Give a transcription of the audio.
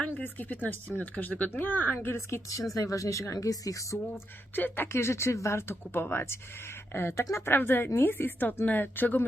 Angielski 15 minut każdego dnia, angielski 1000 najważniejszych angielskich słów. Czy takie rzeczy warto kupować? Tak naprawdę nie jest istotne, czego my